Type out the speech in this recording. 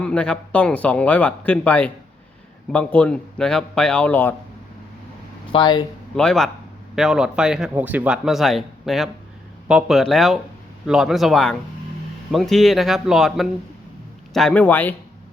นะครับต้อง 200 วัตต์ขึ้นไป บางคนนะครับไปเอาหลอด ไฟ 100 วัตต์ไปเอาหลอดไฟ 60 วัตต์มาใส่นะครับ พอเปิดแล้วหลอดมันสว่าง บางทีนะครับหลอดมัน จ่ายไม่ไหว